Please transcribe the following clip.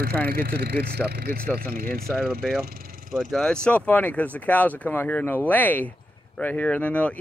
We're trying to get to the good stuff. The good stuff's on the inside of the bale. But it's so funny because the cows will come out here and they'll lay right here, and then they'll